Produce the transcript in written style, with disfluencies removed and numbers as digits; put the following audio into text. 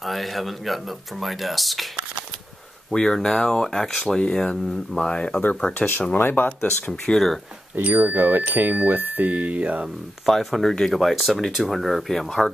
I haven't gotten up from my desk. We are now actually in my other partition. When I bought this computer a year ago, it came with the 500 gigabyte, 7200 RPM hard